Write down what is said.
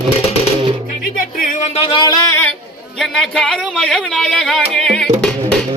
கனி பெற்று வந்ததால என்ன காருமய விநாயகானே.